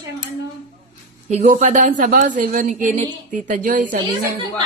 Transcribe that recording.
Higo pa daw ang sabaw, sabi ni Kinit, Tita Joy, sabi niya.